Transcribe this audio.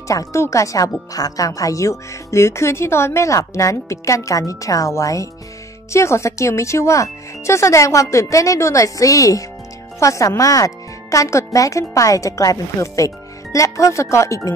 จากตู้กาชาบุปผากลางพายุ หรือคืนที่นอนไม่หลับนั้นปิดกั้นการนิทราไว้ ชื่อของ skill มีชื่อว่าช่วยแสดงความตื่นเต้นให้ดูหน่อยสิ ความสามารถการกด bash ขึ้นไปจะกลายเป็น perfect และเพิ่มสกอร์อีก